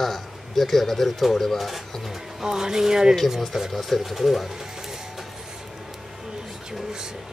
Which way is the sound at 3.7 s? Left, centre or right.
Centre.